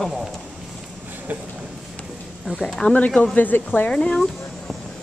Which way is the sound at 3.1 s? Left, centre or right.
Left.